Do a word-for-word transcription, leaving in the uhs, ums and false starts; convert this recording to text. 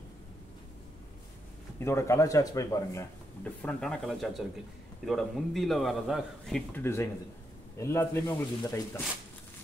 இதோட colour charts போய் பாருங்களேன், டிஃப்ரெண்ட்டான கலர் சார்ட்ஸ் இருக்குது. இதோட முந்தியில் வரதா ஹிட் டிசைன் இது. எல்லாத்துலேயுமே உங்களுக்கு இந்த டைப் தான்.